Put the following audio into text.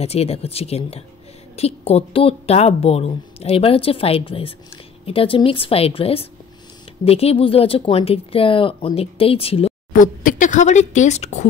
এই দেখো চিকেনটা ঠিক কতটা বড়। আর এবার হচ্ছে ফ্রাইড রাইস, এটা হচ্ছে mixed fried rice. দেখেই বুঝতে পারছো কোয়ান্টিটিটা অনেকটাই ছিল। প্রত্যেকটা খাবারের টেস্ট খুব।